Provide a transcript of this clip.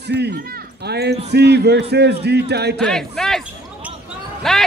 C IMC versus D Titans. Nice, nice.